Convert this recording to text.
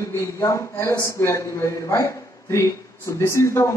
Be ml square divided by 3. So this is the